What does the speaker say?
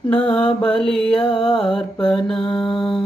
నా బలి అర్పణ.